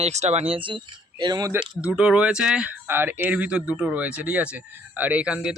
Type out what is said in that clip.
Extra বানিয়েছি। এর মধ্যে দুটো রয়েছে আর এর ভিতর দুটো রয়েছে, ঠিক আছে। আর এখান দিয়ে।